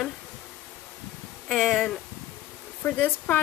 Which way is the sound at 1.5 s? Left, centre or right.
Centre.